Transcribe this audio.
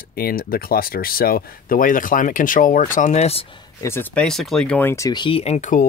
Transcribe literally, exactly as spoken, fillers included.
in the cluster. So the way the climate control works on this is it's basically going to heat and cool.